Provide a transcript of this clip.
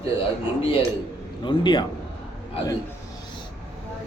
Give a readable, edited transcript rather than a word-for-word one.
அது நொண்டியாது. நொண்டியா? அது.